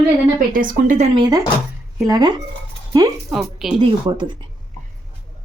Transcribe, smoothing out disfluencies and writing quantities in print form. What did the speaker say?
ఏదైనా పెట్టేసుకుంటే దాని మీద ఇలాగా ఓకే. దిగిపోతుంది.